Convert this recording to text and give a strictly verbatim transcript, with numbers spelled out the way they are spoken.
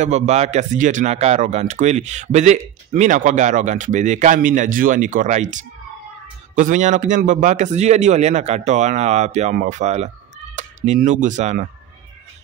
Babake asijui ati nakaa arrogant kweli. Bedhe mi nakwaga arrogant bedhe, kama mi najua niko right. Kwa venye anakuja na babake, sijui hadi walienda katoana wapi au mafala. Ni nugu sana.